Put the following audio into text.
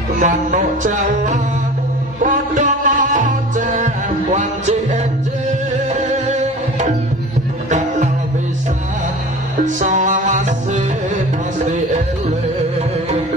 Manuk Jawa padha ngoceh wanci enjing, kenal pisan selawase pasti eling.